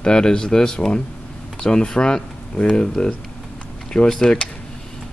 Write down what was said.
That is this one. So on the front, we have the joystick.